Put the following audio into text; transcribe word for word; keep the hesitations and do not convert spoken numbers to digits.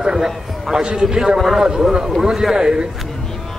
Achiti, "Pita, mwana waJona, unondida here?"